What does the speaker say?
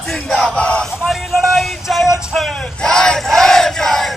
जिंदाबाद। हमारी लड़ाई जायज है।